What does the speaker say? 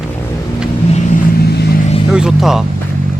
여기 좋다.